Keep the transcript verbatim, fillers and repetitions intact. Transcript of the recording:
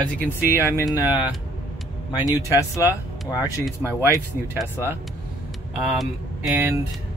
As you can see, I'm in uh, my new Tesla, or actually it's my wife's new Tesla. Um, and